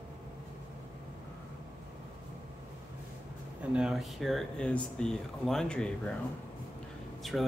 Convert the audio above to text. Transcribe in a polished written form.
And now here is the laundry room. It's really